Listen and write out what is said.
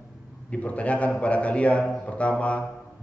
dipertanyakan kepada kalian. Pertama,